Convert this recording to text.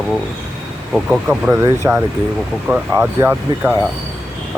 ఒక్కొక్క ప్రదేశానికి ఒక్కొక్క ఆధ్యాత్మిక.